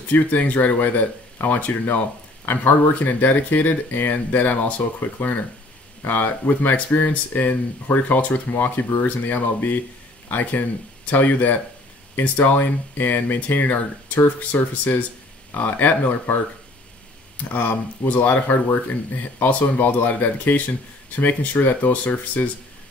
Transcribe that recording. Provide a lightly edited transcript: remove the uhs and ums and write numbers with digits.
A few things right away that I want you to know. I'm hardworking and dedicated, and that I'm also a quick learner. With my experience in horticulture with Milwaukee Brewers and the MLB, I can tell you that installing and maintaining our turf surfaces at Miller Park was a lot of hard work and also involved a lot of dedication to making sure that those surfaces